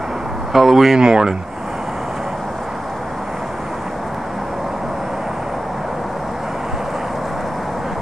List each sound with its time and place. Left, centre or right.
0.5 s speech: centre
0.9 s speech: centre